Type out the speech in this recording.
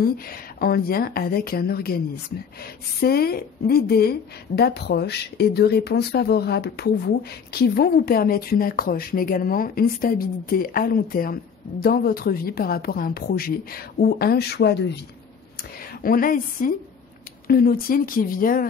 En lien avec un organisme. C'est l'idée d'approche et de réponse favorable pour vous qui vont vous permettre une accroche, mais également une stabilité à long terme dans votre vie par rapport à un projet ou un choix de vie. On a ici le Nautile qui vient